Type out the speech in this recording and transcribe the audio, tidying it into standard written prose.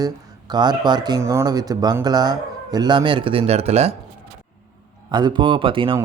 Car பார்க்கிங்கோட with பங்களா எல்லாமே இருக்குது இந்த இடத்துல. அது போக பார்த்தீங்கன்னா.